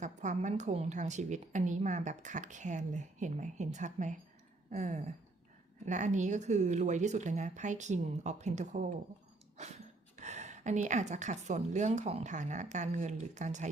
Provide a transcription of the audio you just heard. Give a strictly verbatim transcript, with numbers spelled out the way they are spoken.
กับความมั่นคงทางชีวิต อันนี้มาแบบขาดแคลนเลย เห็นไหม เห็นชัดไหมเออ และอันนี้ก็คือรวยที่สุดเลยนะไพ่ King of Pentacle อันนี้อาจจะขัดสนเรื่องของฐานะการเงินหรือการใช้